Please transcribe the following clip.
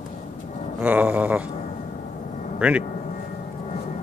Brandy.